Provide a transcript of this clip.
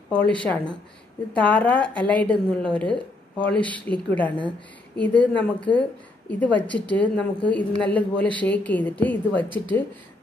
പോളിഷാണ്. ഇത് താറ അലൈഡ് എന്നുള്ള ഒരു പോളിഷ് ലിക്വിഡാണ്. ഇത് നമുക്ക് ഇത് വച്ചിട്ട് നമുക്ക് ഇത് നല്ലതുപോലെ ഷേക്ക് ചെയ്തിട്ട് ഇത് വച്ചിട്ട്.